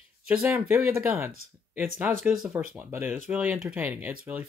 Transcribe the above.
Shazam! Fury of the Gods. It's not as good as the first one, but it is really entertaining. It's really